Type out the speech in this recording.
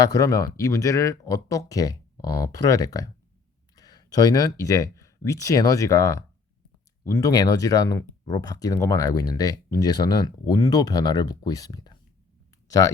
그러면 이 문제를 어떻게 풀어야 될까요? 저희는 이제 위치 에너지가 운동 에너지라는 로 바뀌는 것만 알고 있는데 문제에서는 온도 변화를 묻고 있습니다. 자,